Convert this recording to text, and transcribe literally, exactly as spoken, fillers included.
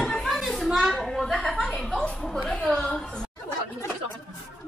放点什么？我我的还放点豆腐和那个什么。